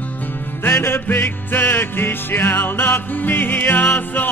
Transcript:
Then a big Turkish yell knocked me arse.